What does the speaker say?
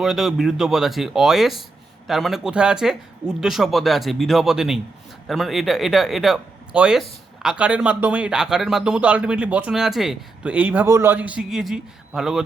করে দেখো বিরুদ্ধ পদ আছে, অয়েস, তার মানে কোথায় আছে? উদ্দেশ্য পদে আছে, বিধেয় পদে নেই। তার মানে এটা এটা এটা অয়েস আকারের মাধ্যমে, এটা আকারের মাধ্যমে তো আলটিমেটলি বচনে আছে। তো এইভাবেও লজিক শিখিয়েছি ভালো করে।